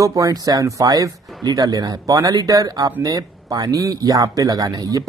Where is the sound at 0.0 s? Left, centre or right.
Right.